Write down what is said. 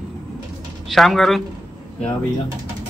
శ్యామ్ గారు. యా భయ్యా.